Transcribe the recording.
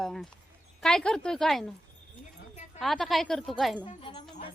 काय करतोय काय नो आता, काय करतो काय नो?